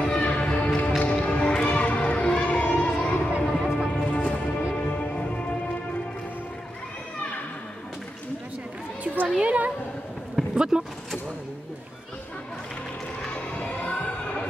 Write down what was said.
Tu vois mieux là? Votre main.